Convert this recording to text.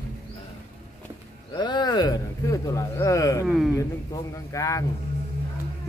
เออ นั่นคือตัวละ เออ นั่นยืนตรงๆ กลางๆ